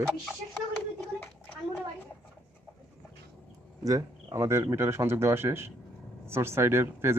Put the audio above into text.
যে আমাদের মিটারে সংযোগ দেওয়া শেষ, সোর্স সাইডের ফেজ।